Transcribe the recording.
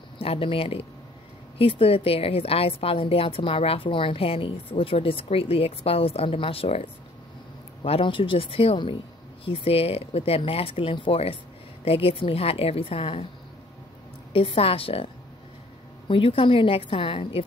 I demanded. He stood there, his eyes falling down to my Ralph Lauren panties, which were discreetly exposed under my shorts. Why don't you just tell me? He said, with that masculine force that gets me hot every time. It's Sasha. When you come here next time, if